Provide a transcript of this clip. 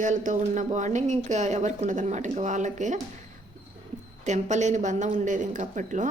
దెయ్యాలతో ఉన్న బాండింగ్ ఇంకా ఎవరికి ఉండదన్నమాట. ఇంకా వాళ్ళకే తెంపలేని బంధం ఉండేది ఇంకా అప్పట్లో.